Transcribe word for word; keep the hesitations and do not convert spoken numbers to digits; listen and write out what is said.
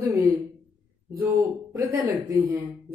में जो प्रथा लगती हैं।